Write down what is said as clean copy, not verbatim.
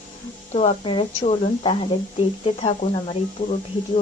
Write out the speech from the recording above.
তো আপনারা চলুন তাহলে দেখতে থাকুন আমার এই পুরো ভিডিও।